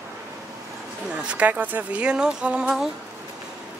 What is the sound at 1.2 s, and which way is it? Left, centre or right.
Speech, centre.